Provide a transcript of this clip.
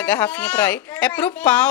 Garrafinha pra ele. É pro Paulo.